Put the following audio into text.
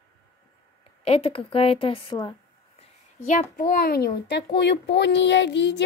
Это какая-то сла. Я помню, такую пони я видел.